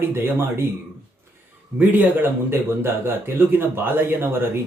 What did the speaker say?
ದಯಮಾಡಿ ಮೀಡಿಯಾಗಳ ಮುಂದೆ ಬಂದಾಗ ತೆಲುಗಿನ ಬಾಲಯ್ಯನವರ ರೀತಿ.